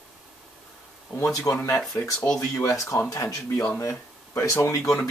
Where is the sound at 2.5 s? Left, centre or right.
Left.